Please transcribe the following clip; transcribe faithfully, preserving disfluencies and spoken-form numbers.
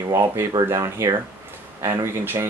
Wallpaper down here, and we can change.